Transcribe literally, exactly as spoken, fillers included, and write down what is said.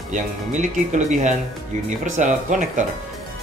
yang memiliki kelebihan universal connector.